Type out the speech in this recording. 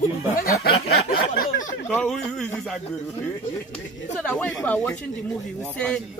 Who is this Agbero? So that when people are watching the movie, we say.